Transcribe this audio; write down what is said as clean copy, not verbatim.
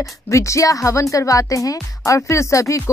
विजया हवन करवाते हैं और फिर सभी को।